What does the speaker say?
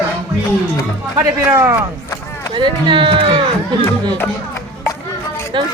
มาเด้อพี่น้อง มาเด้อพี่น้อง ต้อง